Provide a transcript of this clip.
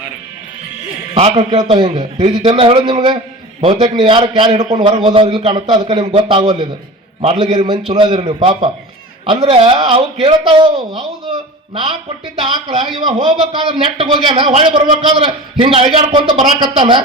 ಆಕಳು ಕೇಳ್ತಾವ ಹಿಂಗ. ತಿಳಿತೈತೇನ ಹೇಳೋದು ನಿಮ್ಗೆ? ಬಹುತೇಕ ನೀವು ಯಾರು ಕ್ಯಾನ್ ಹಿಡ್ಕೊಂಡು ಹೊರಗೆ ಹೋದವ್ರು ಇಲ್ಲಿ ಕಾಣುತ್ತಾ, ಅದಕ್ಕೆ ನಿಮ್ಗೆ ಗೊತ್ತಾಗೋಲ್ಲ ಇದು. ಮಾಡ್ಲಗೇರಿ ಮಂದಿ ಚಲೋ ಅದಿರಿ ನೀವು ಪಾಪ. ಅಂದ್ರೆ ಅವು ಕೇಳ್ತಾವ, ಹೌದು ನಾ ಕೊಟ್ಟಿದ್ದ ಆಕಳ ಇವ ಹೋಗ್ಬೇಕಾದ್ರೆ ನೆಟ್ಟಗೆ ಹೋಗ್ಯಾನ, ಹೊಳೆ ಬರ್ಬೇಕಾದ್ರೆ ಹಿಂಗ ಅಳಿಗಾಡ್ಕೊಂತ ಬರಾಕತ್ತಾನ.